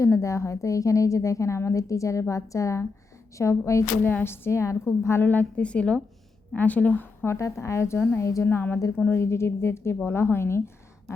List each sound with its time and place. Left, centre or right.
0.0 s a woman's voice: left
4.0 s a woman's voice: left
5.2 s a woman's voice: left
7.3 s a woman's voice: left
8.4 s a woman's voice: left